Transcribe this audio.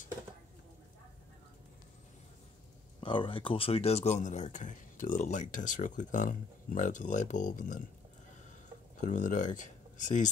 Alright, cool. So he does glow in the dark. I do a little light test real quick on him. Right up to the light bulb and then put him in the dark. See, he's